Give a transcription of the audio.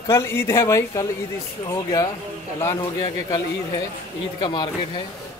कल ईद है भाई, कल ईद हो गया, ऐलान हो गया कि कल ईद है, ईद का मार्केट है।